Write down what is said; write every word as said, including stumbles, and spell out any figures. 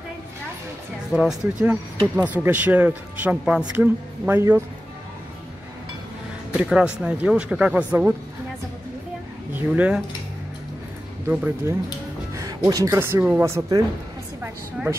Здравствуйте. Здравствуйте. Тут нас угощают шампанским Майот. Прекрасная девушка. Как вас зовут? Меня зовут Юлия. Юлия. Добрый день. Очень красивый у вас отель. Спасибо большое.